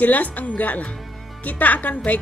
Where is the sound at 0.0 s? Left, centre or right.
Left.